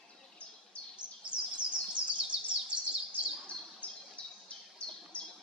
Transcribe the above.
(no speech)